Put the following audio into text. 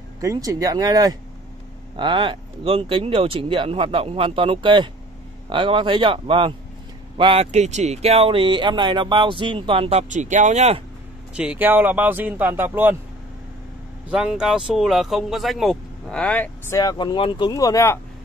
Kính chỉnh điện ngay đây. Đấy, gương kính điều chỉnh điện hoạt động hoàn toàn ok. Đấy, các bác thấy chưa? Vâng. Và kỳ chỉ keo thì em này là bao zin toàn tập chỉ keo nhá. Chỉ keo là bao zin toàn tập luôn. Răng cao su là không có rách mục. Đấy, xe còn ngon cứng luôn đấy ạ.